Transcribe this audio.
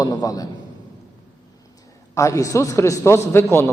Виконували. А Ісус Христос виконував.